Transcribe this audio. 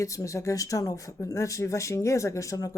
Powiedzmy zagęszczoną, znaczy właśnie nie zagęszczoną,